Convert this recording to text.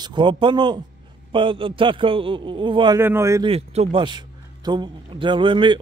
Iskopano, pa tako uvaljeno ili tu baš, tu deluje mi.